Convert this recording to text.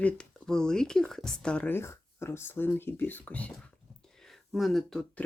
Від великих старих рослин гібіскусів. У мене тут три.